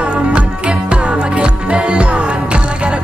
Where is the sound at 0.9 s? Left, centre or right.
Right.